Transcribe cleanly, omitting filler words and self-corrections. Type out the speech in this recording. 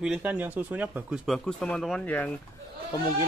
Pilihkan yang susunya bagus-bagus teman-teman, yang kemungkinan.